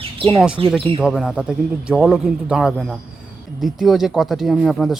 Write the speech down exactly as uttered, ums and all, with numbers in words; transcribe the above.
কোনো অসুবিধা কিন্তু হবে না, তাতে কিন্তু জলও কিন্তু দাঁড়াবে না। দ্বিতীয় যে কথাটি আমি আপনাদের